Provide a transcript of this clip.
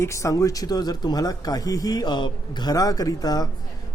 एक सांगू इच्छितो, जर तुम्हाला काहीही घराकरिता.